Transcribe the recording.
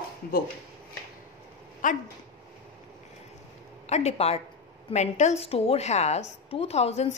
Book. A departmental store has 2000.